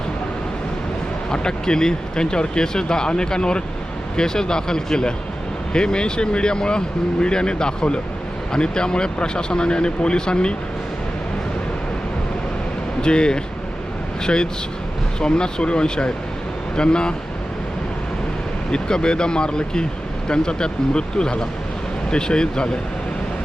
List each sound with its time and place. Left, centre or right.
1.3 s speech: centre
13.0 s speech: left
18.7 s speech: centre